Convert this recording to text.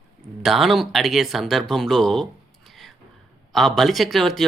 దానం అడిగే సందర్భంలో ఆ బలిచక్రవర్తి.